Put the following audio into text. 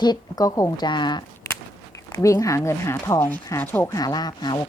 ทิตย์ก็คงจะ วิ่งหาเงินหาทอง หาโชคหาลาภหาโอ